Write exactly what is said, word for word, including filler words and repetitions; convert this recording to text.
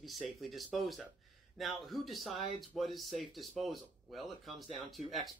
Be safely disposed of. Now, who decides what is safe disposal? Well, it comes down to experts.